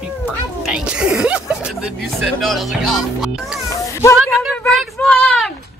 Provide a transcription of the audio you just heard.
Birthday. And then you said no, and I was like, oh. Welcome to Brooke's Vlog!